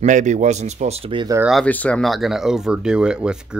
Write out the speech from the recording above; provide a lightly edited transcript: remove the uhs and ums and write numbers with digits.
maybe wasn't supposed to be there. Obviously, I'm not going to overdo it with